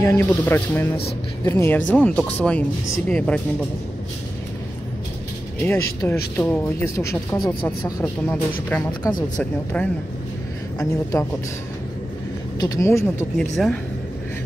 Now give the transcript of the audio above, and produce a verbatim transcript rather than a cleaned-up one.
Я не буду брать майонез. Вернее, я взяла, но только своим. Себе я брать не буду. Я считаю, что если уж отказываться от сахара, то надо уже прям отказываться от него, правильно? А не вот так вот. Тут можно, тут нельзя.